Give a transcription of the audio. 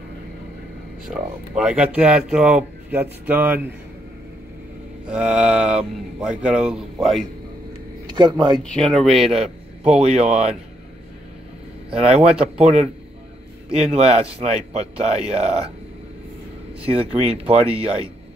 So, but I got that though. That's done. I got my generator pulley on, and I went to put it in last night, but I see the green putty. I